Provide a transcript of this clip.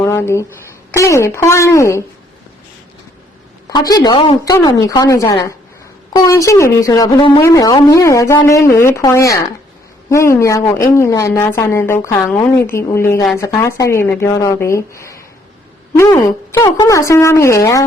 တော့သည်။ကလေးဖွားလေးဘာဖြစ်တော့ကြောက်နာမီခေါ်နေကြတာ။ကိုဝင်ရှိနေပြီဆိုတော့ဘလို့မွေးမယ်အောင်မင်းကယောက်ျားလေးလေဖွားရ။မျက်ရည်များကိုအင်ကြီးလက်အနာစာနဲ့ဒုက္ခငုံနေသည့်ဦးလေးကစကားဆက်၍မပြောတော့ပေ။နုကြောက်ခုမှစဉ်းစားမိတယ်ရ။